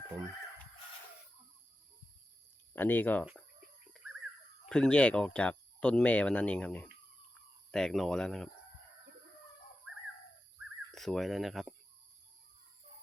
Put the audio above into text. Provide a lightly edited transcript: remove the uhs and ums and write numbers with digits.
ผม อันนี้ก็ เพิ่งแยกออกจากต้นแม่วันนั้นเองครับเนี่ย แตกหน่อแล้วนะครับ สวยเลยนะครับ